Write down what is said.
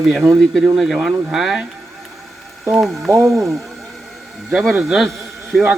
બહેનો દીકરીઓને જવાનું થાય તો બહુ જબરજસ્ત સેવા.